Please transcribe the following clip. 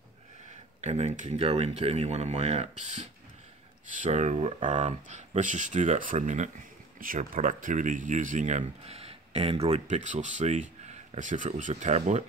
And then can go into any one of my apps. So let's just do that for a minute. Show productivity using an Android Pixel C as if it was a tablet.